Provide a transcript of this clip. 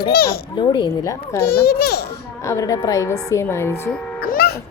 Upload ചെയ്യുന്നില്ല, കാരണം അവരുടെ പ്രൈവസിയെ മാനിച്ച്.